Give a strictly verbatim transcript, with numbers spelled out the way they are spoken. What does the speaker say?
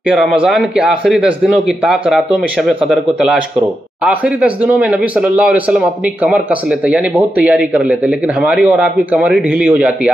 कि रमज़ान के आखिरी दस दिनों की ताक रातों में शब क़द्र को तलाश करो। आखिरी दस दिनों में नबी सल्लल्लाहु अलैहि वसल्लम अपनी कमर कस लेते, यानी बहुत तैयारी कर लेते, लेकिन हमारी और आपकी कमर ही ढीली हो जाती है।